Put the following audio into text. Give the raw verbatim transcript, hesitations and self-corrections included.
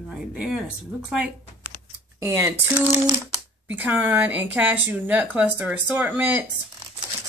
Right there, that's what it looks like. And two pecan and cashew nut cluster assortments.